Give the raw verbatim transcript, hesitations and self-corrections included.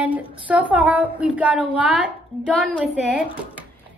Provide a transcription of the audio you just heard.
And so far, we've got a lot done with it.